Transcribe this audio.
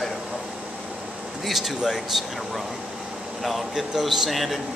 These two legs in a rung, and I'll get those sanded.